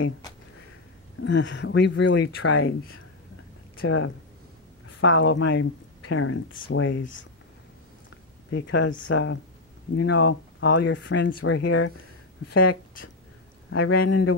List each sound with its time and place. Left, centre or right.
1.2 s speech: left
8.5 s speech: left
12.4 s speech: left